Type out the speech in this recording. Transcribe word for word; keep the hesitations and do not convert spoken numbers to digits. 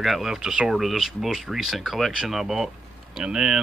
I got left to sort of this most recent collection I bought. And then